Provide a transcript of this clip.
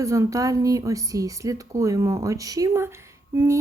Горизонтальній осі. Слідкуємо очима.